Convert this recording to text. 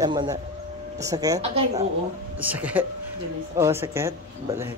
Tama na. Sakit? Agay, oo. Sakit? Oh, sakit. Balik.